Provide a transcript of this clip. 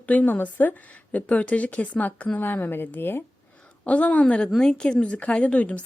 Duyulmaması röportajı kesme hakkını vermemeli diye. O zamanlar adını ilk kez müzikalde duydum.